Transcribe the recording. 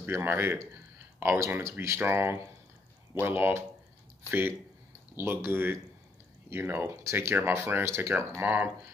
Be in my head. I always wanted to be strong, well off, fit, look good, you know, take care of my friends, take care of my mom.